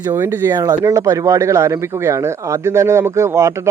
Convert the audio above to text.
Joint ചെയ്യാനുള്ള അതിനുള്ള പരിപാടികൾ ആരംഭിക്കുകയാണ്. ആദ്യം തന്നെ നമുക്ക് വാട്ടർ